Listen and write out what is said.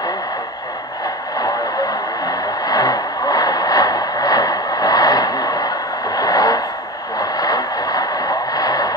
My 11 Radio.